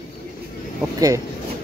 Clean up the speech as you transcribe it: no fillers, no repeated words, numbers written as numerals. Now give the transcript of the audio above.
Oke.